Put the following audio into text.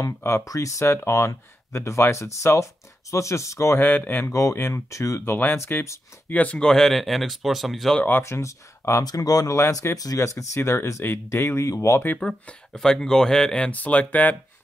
Preset on the device itself. So let's just go ahead and go into the landscapes. You guys can go ahead and explore some of these other options. I'm just going to go into landscapes. As you guys can see, there is a daily wallpaper. If I can go ahead and select that.